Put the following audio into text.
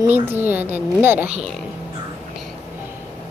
Need another hand.